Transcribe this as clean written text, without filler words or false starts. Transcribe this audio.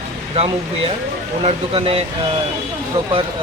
রামু ভূঁইয়া, ওনার দোকানে প্রপার।